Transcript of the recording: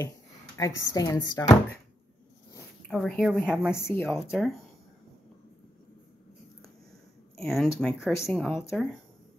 I stay in stock. Over here we have my sea altar and my cursing altar.